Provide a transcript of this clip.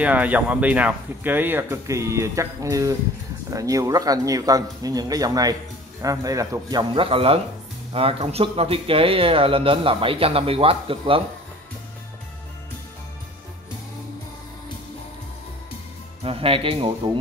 Dòng âm ly nào thiết kế cực kỳ chắc như nhiều, rất là nhiều tầng như những cái dòng này. Đây là thuộc dòng rất là lớn, công suất nó thiết kế lên đến là 750W, cực lớn. Hai cái ngộ tụ.